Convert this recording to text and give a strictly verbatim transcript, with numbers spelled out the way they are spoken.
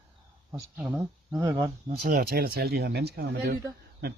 Og så er du med? Nu ved jeg godt. Nu sidder jeg og taler til alle de her mennesker. Men det, Jeg lytter. Men.